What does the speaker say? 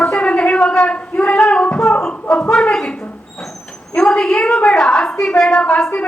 ಕೊಡ್ತೇವೆ ಅಂತ ಹೇಳುವಾಗ ಇವರೆಲ್ಲ ಒಪ್ಕೊಳ್ಬೇಕಿತ್ತು. ಇವ್ರದ್ದು ಏನು ಬೇಡ, ಆಸ್ತಿ ಬೇಡ, ಪಾಸ್ತಿ.